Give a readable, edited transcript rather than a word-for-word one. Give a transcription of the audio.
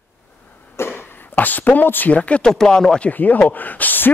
A s pomocí raketoplánu a těch jeho